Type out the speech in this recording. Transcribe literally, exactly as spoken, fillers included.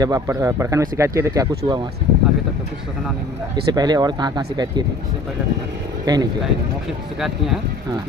जब आप प्रखंड में शिकायत किए तो क्या कुछ हुआ वहाँ से? अभी तक तो कुछ सूचना नहीं मिला। इससे पहले और कहाँ कहाँ शिकायत की थी? इससे पहले कहीं नहीं किया। मौखिक शिकायत किए हैं। हाँ।